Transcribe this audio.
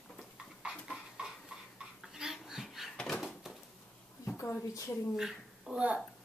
You've got to be kidding me. What?